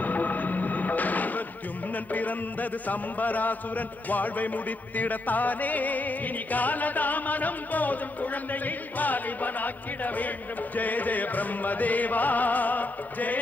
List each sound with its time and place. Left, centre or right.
0.0 s music: left
2.1 s a man's voice: left